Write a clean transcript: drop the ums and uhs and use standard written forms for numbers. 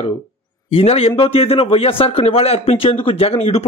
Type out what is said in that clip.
ఈ నెల 8వ తేదీన వైఎస్ఆర్కు నివాళి అర్పించేందుకు జగన్ ఇడుపులపాయ.